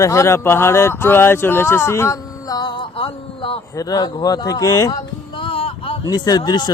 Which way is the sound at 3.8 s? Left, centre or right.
Left.